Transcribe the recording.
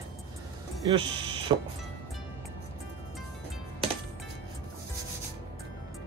よいしょ。